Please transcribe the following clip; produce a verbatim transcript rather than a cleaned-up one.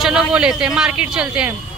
चलो वो लेते हैं, मार्केट चलते हैं।